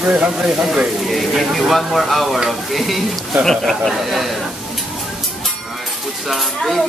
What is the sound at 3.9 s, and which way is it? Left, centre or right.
Speech, centre.